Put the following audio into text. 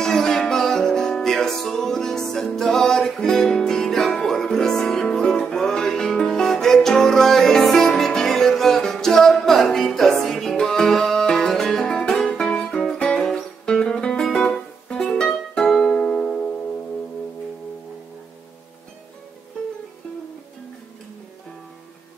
Y mar, de Azores hasta Argentina, por Brasil, por Uruguay, hecho raíz en mi tierra, chamarrita sin igual.